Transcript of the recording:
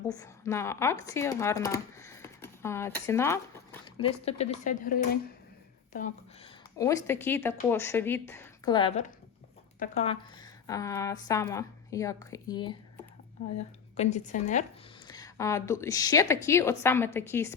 Був на акції, гарна ціна, десь 150 гривень. Так. Ось такий також від Clever. Така сама, як і кондиціонер. Ще такий, от саме такий.